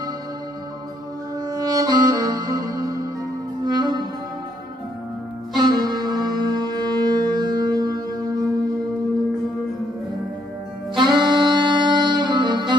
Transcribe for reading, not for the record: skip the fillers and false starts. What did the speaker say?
(no speech)